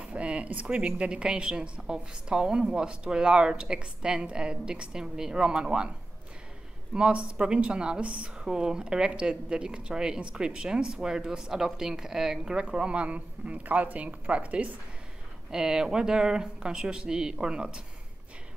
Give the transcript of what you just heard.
Inscribing dedications of stone was to a large extent a distinctively Roman one. Most provincials who erected dedicatory inscriptions were thus adopting a Greco-Roman cultic practice, whether consciously or not.